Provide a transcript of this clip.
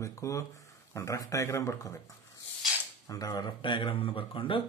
ಒಂದು rough diagram ಬರ್ಕೋಬೇಕು. ಒಂದು rough ಡಯಾಗ್ರಾಮನ್ನು ಬರ್ಕೊಂಡು.